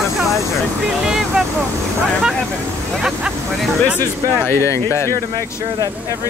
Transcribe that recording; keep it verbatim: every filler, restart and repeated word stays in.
A pleasure. Unbelievable. This is Ben. How you doing, Ben? He's here to make sure that every